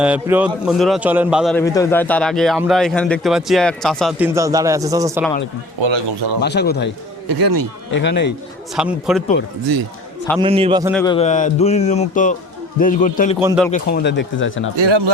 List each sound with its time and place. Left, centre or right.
0.0 s a man's voice: centre
5.8 s speech: right
6.4 s speech: left
7.3 s a man's voice: right
7.9 s speech: left
8.7 s a man's voice: centre
10.4 s a man's voice: centre
10.9 s a sound: centre
12.8 s speech: centre
13.4 s a man's voice: centre
13.7 s speech: centre
14.8 s speech: right